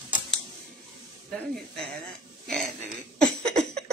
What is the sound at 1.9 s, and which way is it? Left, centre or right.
Speech, centre.